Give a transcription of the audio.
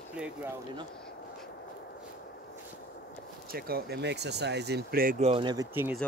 Playground, you know. Check out them exercising playground. Everything is